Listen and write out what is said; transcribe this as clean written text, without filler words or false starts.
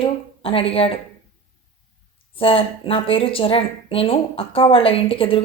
అని అడిగాడు. సార్, నా పేరు చరణ్. నేను అక్క వాళ్ళ ఇంటికి ఎదురుగా.